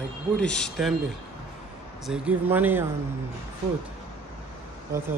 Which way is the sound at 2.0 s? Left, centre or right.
Centre.